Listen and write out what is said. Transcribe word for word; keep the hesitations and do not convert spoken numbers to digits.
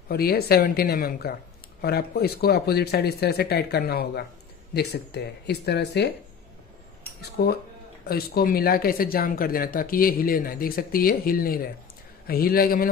और ये seventeen M M का। और आपको इसको अपोजिट साइड इस तरह से टाइट करना होगा। देख सकते हैं इस तरह से इसको इसको मिला के ऐसे जाम कर देना ताकि ये हिले ना। देख सकते हैं ये हिल नहीं रहा, हिल रहा है। मैंने।